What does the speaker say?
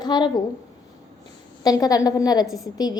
ಸರ್ಕಾರವು ತನಿಖಾ ತಂಡವನ್ನು ರಚಿಸಿತ್ತು.